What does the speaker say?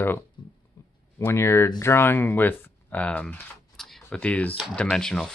So when you're drawing with these dimensional